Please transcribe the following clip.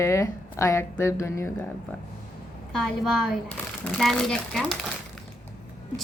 Ayakları dönüyor galiba. Galiba öyle. Ben bir dakika.